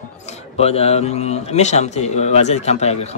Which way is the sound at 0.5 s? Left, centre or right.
Left.